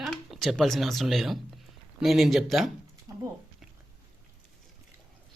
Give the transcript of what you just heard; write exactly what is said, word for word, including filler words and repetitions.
చెప్పాల్సిన అవసరం లేదు, నేను నేను చెప్తా. అబ్బో.